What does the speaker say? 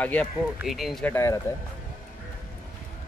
आगे आपको 18 इंच का टायर आता है।